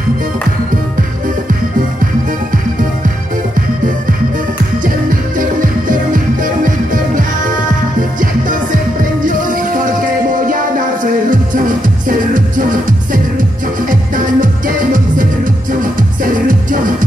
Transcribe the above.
Porque voy a dar serrucho, serrucho, serrucho. Esta noche doy serrucho, serrucho.